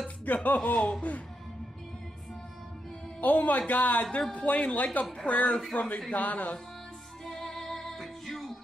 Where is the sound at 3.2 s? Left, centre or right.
Left.